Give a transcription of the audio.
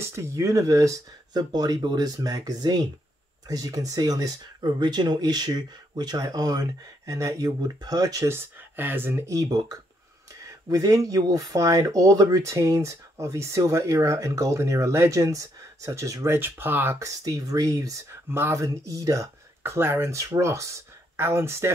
Mr. Universe, the Bodybuilders Magazine. As you can see on this original issue, which I own and that you would purchase as an ebook. Within, you will find all the routines of the Silver Era and Golden Era legends, such as Reg Park, Steve Reeves, Marvin Eder, Clarence Ross, Alan